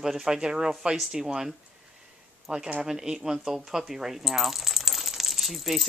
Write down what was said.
But if I get a real feisty one, like I have an 8-month-old puppy right now, she basically